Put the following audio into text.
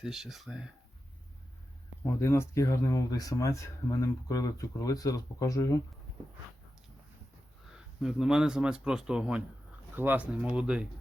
Всі щасливі. Один у нас такий гарний молодий самець. Ми ним покрили цю кролицю, зараз покажу його. Ну, як на мене, самець просто огонь. Класний, молодий.